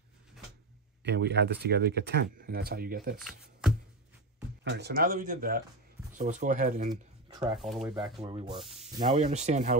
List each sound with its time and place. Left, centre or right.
1.0 s speech: right
3.2 s speech: centre
4.6 s speech: right
7.5 s speech: centre
8.2 s rub: centre
8.8 s speech: centre